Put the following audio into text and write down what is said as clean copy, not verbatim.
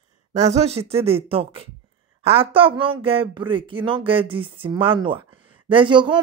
Na so she take dey talk. Her talk no get break, e no get dis manual. Then she go come.